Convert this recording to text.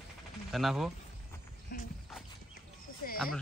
তাই না আপু? আপনার।